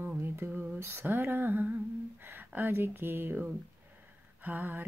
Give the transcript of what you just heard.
두 사람 아직 기억.